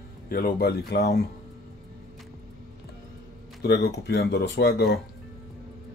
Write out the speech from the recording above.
Yellow Belly Clown, którego kupiłem dorosłego.